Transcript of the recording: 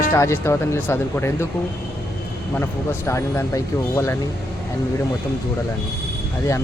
Start చేసిన తర్వాత నేను చదువుకోవడం ఎందుకు, మన ఫోకస్ స్టార్టింగ్ దానిపైకి పోవాలని అండ్ వీడియో మొత్తం చూడాలని అది.